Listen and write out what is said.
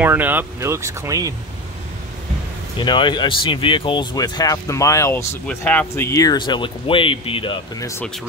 Worn up, it looks clean. You know, I've seen vehicles with half the miles, with half the years that look way beat up, and this looks